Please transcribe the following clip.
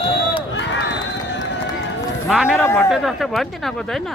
मानेर भट्टे जस्तै भयो नि तिनीहरूको त होइन।